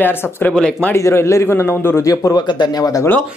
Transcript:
ಯಾರು subscribe like ಮಾಡಿದಿರೋ ಎಲ್ಲರಿಗೂ ನನ್ನ ಒಂದು ಹೃದಯಪೂರ್ವಕ ಧನ್ಯವಾದಗಳು.